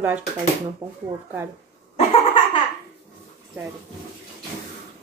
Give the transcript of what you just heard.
Coragem pra comer um pão com ovo, cara. Sério.